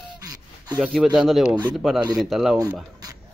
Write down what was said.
Yo aquí voy dándole bombil para alimentar la bomba.